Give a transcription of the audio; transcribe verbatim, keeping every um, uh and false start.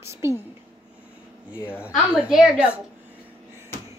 Speed. Yeah. I'm a daredevil.